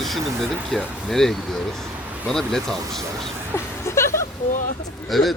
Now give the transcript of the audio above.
Düşündüm, dedim ki nereye gidiyoruz? Bana bilet almışlar. Evet.